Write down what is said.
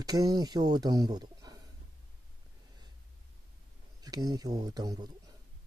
受験票ダウンロード。受験票ダウンロード。